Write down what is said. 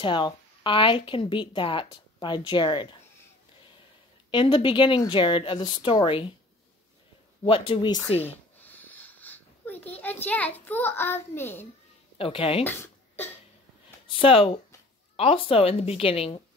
Tell I Can Beat That by Jerrid. In the beginning, Jerrid, of the story, what do we see? We see a jet full of men. Okay. So, also in the beginning,